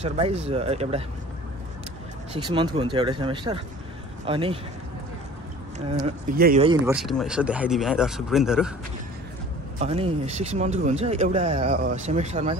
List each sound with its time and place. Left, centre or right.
0.0 s speech: centre
2.3 s speech: centre
5.9 s speech: centre
6.9 s speech: centre
9.8 s speech: centre